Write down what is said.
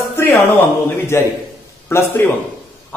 +3 ആണ് വന്നു എന്ന് വിചാരിക്കും. +3 വന്നു.